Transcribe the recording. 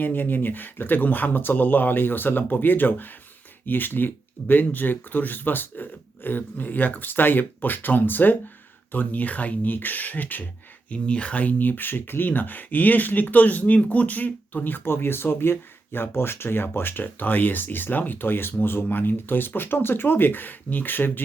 Nie, nie, nie, nie. Dlatego Muhammad sallallahu alaihi wasallam powiedział, jeśli będzie któryś z was, jak wstaje poszczący, to niechaj nie krzyczy i niechaj nie przyklina. I jeśli ktoś z nim kłóci, to niech powie sobie, ja poszczę, ja poszczę. To jest islam i to jest muzułmanin, i to jest poszczący człowiek. Nie krzywdzi.